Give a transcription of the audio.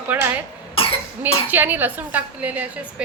पापड आहेत, मिरची आणि लसूण टाकलेले असे.